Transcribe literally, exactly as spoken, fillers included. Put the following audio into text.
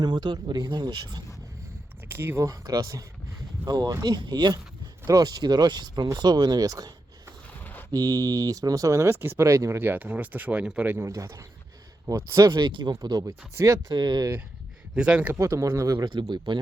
Мотор, оригінальний шифенг. Такий во красень. От. І є трошечки дорожче з примусовою навіскою. І з примусовою навіскою, і з переднім радіатором, розташуванням переднім радіатором. От, це вже який вам подобається. Цвет, е, дизайн капоту можна вибрати будь-який, поняв?